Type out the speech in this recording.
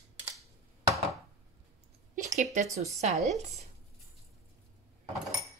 Ich gebe dazu Salz.